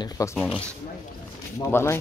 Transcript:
Pas manus. Banai.